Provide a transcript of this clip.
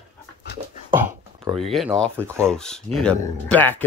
Oh, bro, you're getting awfully close. You need to back